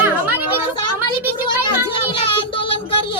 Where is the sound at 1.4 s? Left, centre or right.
Centre.